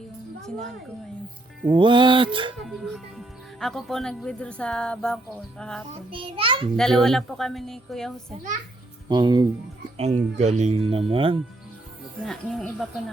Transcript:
Yung sinahod ko ngayon. What? Ako po nag-withdraw sa bangko kahapon. Dalawa lang po kami ni Kuya Jose. Ang galing naman. Na, yung iba po.